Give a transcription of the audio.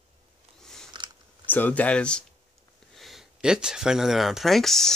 So that is it for another round of pranks.